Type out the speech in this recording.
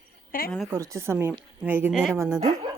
അങ്ങനെ കുറച്ച് സമയം വൈകുന്നേരം വന്നത്.